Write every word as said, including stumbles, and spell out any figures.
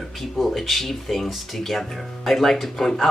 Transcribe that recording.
People achieve things together. I'd like to point out.